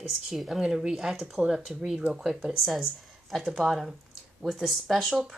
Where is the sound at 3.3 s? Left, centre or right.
Centre.